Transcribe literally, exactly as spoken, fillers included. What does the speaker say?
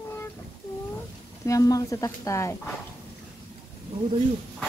তুমি আম্মার কাছে থাকতাই।